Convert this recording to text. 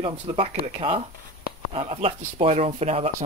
Onto the back of the car, I've left the spoiler on for now, that's